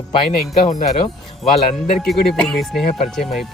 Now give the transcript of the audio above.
పైన ఇంకా ఉన్నారు, వాళ్ళందరికీ కూడా ఇప్పుడు మీ స్నేహ పరిచయం.